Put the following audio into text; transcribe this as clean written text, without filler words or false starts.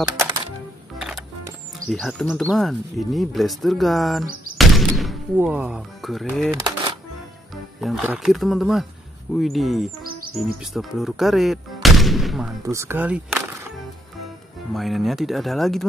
Lihat teman-teman, ini blaster gun. Wow, keren. Yang terakhir teman-teman. Widih, ini pistol peluru karet. Mantul sekali. Mainannya tidak ada lagi teman.